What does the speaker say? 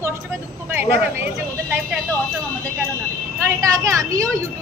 কষ্ট বা দুঃখ পাই এটা ভেবে যে ওদের লাইফটা এত অসম, আমাদের কেন না। কারণ এটা আগে আমিও ইউটিউব।